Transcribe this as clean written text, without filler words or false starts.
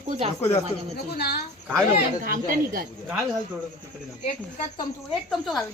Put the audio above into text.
नको जास्त. नको ना. काय नको? घामटा निघत. घाल घाल थोडं तिकडे. एक चमचो, एक चमचो घाल.